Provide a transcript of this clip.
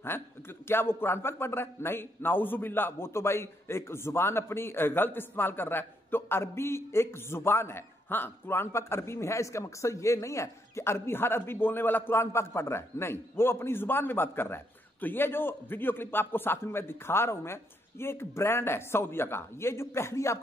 हैं? क्या वो कुरान पाक पढ़ रहा है? नहीं, नाउजुबिल्लाह, वो तो भाई एक जुबान अपनी गलत इस्तेमाल कर रहा है। तो अरबी एक जुबान है। हाँ, कुरान पाक अरबी में है, इसका मकसद ये नहीं है कि अरबी हर अरबी बोलने वाला कुरान पाक पढ़ रहा है, नहीं, वो अपनी जुबान में बात कर रहा है। तो ये जो वीडियो क्लिप आपको साथ में मैं दिखा रहा हूं मैं, ये एक ब्रांड है सऊदीया का। ये जो पहली आपको